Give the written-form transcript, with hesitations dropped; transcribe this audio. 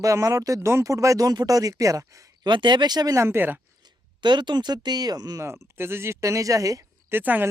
मला वाटतं 2 foot by 2 फुटावर एक पेरा किंवा त्यापेक्षा बी लांब पेरा, तर तुमचं ते त्याचं जे टनेज आहे ते चांगलं.